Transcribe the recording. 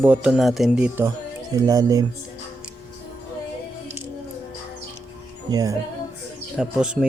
Button natin dito sa ilalim. Yan. Tapos may